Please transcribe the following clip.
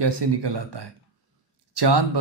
कैसे निकल आता है। चांद।